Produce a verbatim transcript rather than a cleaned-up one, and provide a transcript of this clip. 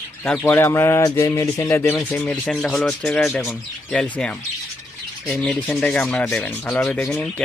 তারপরে আপনারা যে মেডিসিনটা দেবেন সেই মেডিসিনটা হলো হচ্ছে গিয়ে দেখুন ক্যালসিয়াম। এই মেডিসিনটাকে আপনারা দেবেন, ভালোভাবে দেখে নিন।